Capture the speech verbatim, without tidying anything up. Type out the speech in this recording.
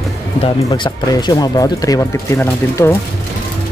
Ang daming bagsak presyo mga buddy, three one fifty na lang din to.